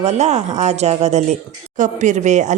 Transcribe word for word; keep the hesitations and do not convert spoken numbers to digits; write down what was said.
ಆ ಜಾಗದಲ್ಲಿ. ಕಪ್ಪಿರುವೆ.